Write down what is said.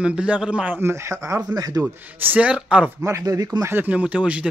بالله غير عرض محدود، سعر أرض. مرحبا بكم، محلتنا متواجدة.